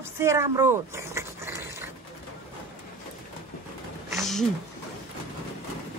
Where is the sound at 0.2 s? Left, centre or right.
Centre.